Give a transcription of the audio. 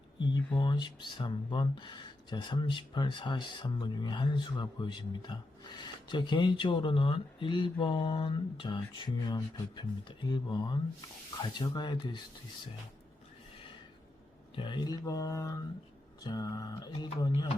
2번, 13번, 자, 38, 43번 중에 한 수가 보여집니다. 자, 개인적으로는 1번, 자, 중요한 별표입니다. 1번 꼭 가져가야 될 수도 있어요. 자, 1번, 자, 1번이요.